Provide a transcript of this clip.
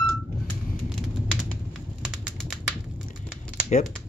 Yep.